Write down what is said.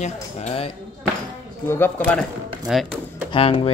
Nhé. Đấy. Cưa gấp các bác này. Đấy. Hàng về.